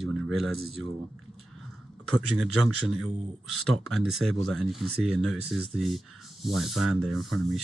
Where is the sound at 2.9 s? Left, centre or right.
Right.